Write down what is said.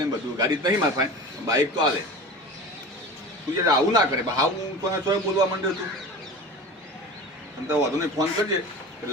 બધું. ગાડી જ નહીં મારા પાસે, બાઈક તો હાલે. તું યાર આવું ના કરે, હા, હું તને ચોય બોલવા માંડ્યો તું. અને તો વાંધો નહીં, ફોન કરજે.